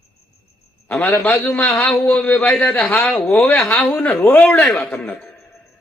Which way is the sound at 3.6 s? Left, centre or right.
Left.